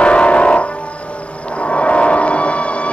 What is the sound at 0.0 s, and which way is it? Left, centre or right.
Music, left.